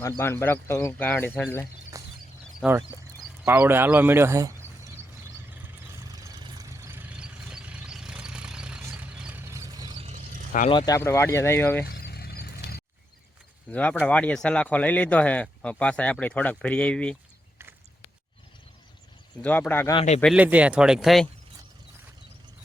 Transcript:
મારા બાન બરકતો ગાડી છે એટલે પાવડો હાલવા મળ્યો છે. હાલો તો આપણે વાડીએ જઈએ હવે. જો આપણે વાડીએ સલાખો લઈ લીધો છે, હવે પાછા આપણે થોડાક ભરી આવી. જો આપણે આ ગાંઠી ભરી લીધી છે, થોડીક થઈ.